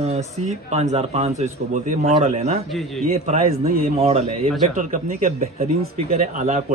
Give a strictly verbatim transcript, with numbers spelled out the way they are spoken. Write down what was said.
सी पाँच हजार पाँच सौ इसको बोलते हैं, मॉडल है ना। जी जी। ये प्राइस नहीं, ये मॉडल है। ये वेक्टर कंपनी के बेहतरीन स्पीकर है, आला।